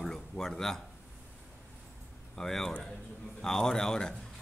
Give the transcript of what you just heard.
Guardar. A ver ahora. Ahora, ahora.